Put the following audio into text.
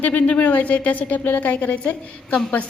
बिंदू मिळवायचा आहे, त्यासाठी आपल्याला काय करायचं आहे? कंपास.